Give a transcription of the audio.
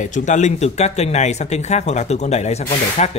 Chúng ta link từ các kênh này sang kênh khác hoặc là từ con đẩy này sang con đẩy khác.